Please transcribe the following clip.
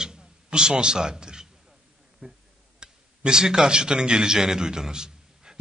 Bu son saattir. Mesih karşıtının geleceğini duydunuz.